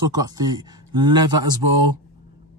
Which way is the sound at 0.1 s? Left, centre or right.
Centre.